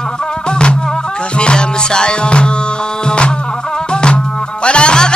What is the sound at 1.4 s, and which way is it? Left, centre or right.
Music, left.